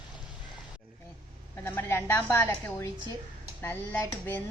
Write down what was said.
അപ്പം നമ്മുടെ രണ്ടാം പാലൊക്കെ ഒഴിച്ച് നല്ലതായിട്ട്.